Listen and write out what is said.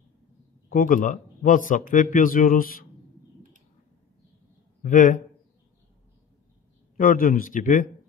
Google'a WhatsApp Web yazıyoruz ve gördüğünüz gibi.